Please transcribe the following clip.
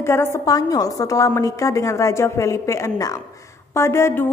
Negara Spanyol setelah menikah dengan Raja Felipe VI pada